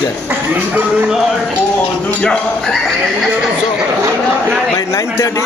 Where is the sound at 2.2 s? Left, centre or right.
Centre.